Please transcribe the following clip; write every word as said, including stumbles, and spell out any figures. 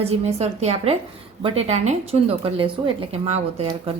હજી મેસરથી આપણે બટેટાને છુંદો કરી લેશું, એટલે કે માવો તૈયાર કરી.